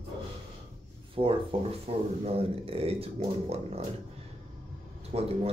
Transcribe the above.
44498119 21.